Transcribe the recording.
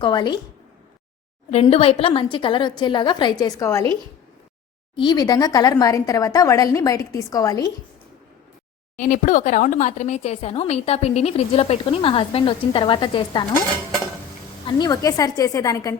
రెండు వైపులా మంచి కలర్ వచ్చేలాగా ఫ్రై చేసుకోవాలి. ఈ విధంగా కలర్ మారిన తర్వాత వడల్ని బయటికి తీసుకోవాలి. నేను ఇప్పుడు ఒక రౌండ్ మాత్రమే చేశాను. మిగతా పిండిని ఫ్రిడ్జ్లో పెట్టుకుని మా హస్బెండ్ వచ్చిన తర్వాత చేస్తాను. అన్నీ ఒకేసారి చేసేదానికంటే.